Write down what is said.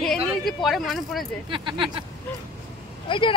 খেয়ে নিয়েছি, পরে মনে পড়েছে। ওই যে।